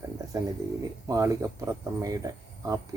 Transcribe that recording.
സന്നിധിയിൽ മാളികപ്പുറത്തമ്മയുടെ ആ.